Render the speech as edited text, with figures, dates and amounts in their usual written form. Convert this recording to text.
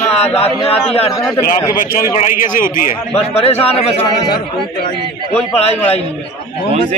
रात में आती है 8 दिन। तो आपके बच्चों की पढ़ाई कैसे होती है? बस परेशान है बच्चों में सर, कोई पढ़ाई वढ़ाई नहीं है।